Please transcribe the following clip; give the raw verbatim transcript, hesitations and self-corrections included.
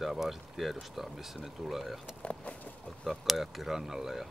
Pitää vaan sitten tiedostaa, missä ne tulee, ja ottaa kajakki rannalle ja.